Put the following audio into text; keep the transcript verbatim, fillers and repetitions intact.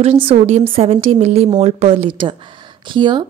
Urine sodium seventy millimole per liter. Here